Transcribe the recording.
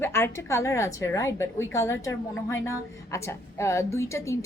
আরেকটা কালার আছে, right? But ওই কালারটার মনে হয় না। আচ্ছা, দুইটা তিনটা।